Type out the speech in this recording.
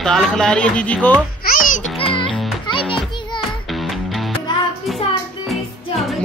दाल खिला रही है दीदी को। आपके साथ।